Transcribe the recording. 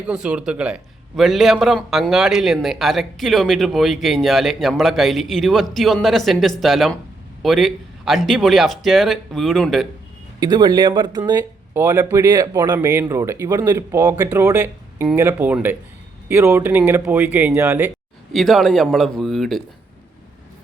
സുഹൃത്തുക്കളെ, വെള്ളിയാമ്പുറം അങ്ങാടിയിൽ നിന്ന് 1/2 കിലോമീറ്റർ പോയി കഴിഞ്ഞാൽ നമ്മളെ കയ്യിൽ 21.5 സെൻറ്റ് സ്ഥലം, ഒരു അടിപൊളി അപ്സ്റ്റെയർ വീടുണ്ട്. ഇത് വെള്ളിയാമ്പുറത്തുനിന്ന് ഓലപ്പീടിയ പോണ മെയിൻ റോഡ്. ഇവിടുന്ന് ഒരു പോക്കറ്റ് റോഡ് ഇങ്ങനെ പോകുന്നുണ്ട്. ഈ റോഡിന് ഇങ്ങനെ പോയി കഴിഞ്ഞാൽ ഇതാണ് നമ്മളെ വീട്.